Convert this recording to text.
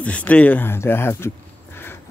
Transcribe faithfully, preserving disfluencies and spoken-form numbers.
Still, they have to.